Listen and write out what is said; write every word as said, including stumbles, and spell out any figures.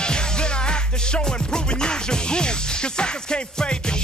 Then I have to show and prove and use your groove. Cause suckers can't fade the